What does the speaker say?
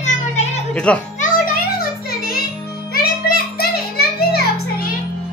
ఇట్రా. ఒకసారి.